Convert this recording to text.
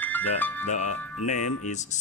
The name is.